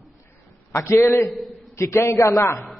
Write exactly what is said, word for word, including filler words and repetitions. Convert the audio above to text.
Aquele que quer enganar.